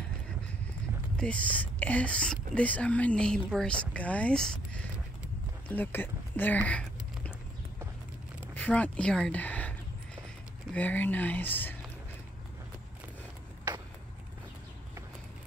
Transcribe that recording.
These are my neighbors, guys. Look at their front yard. Very nice.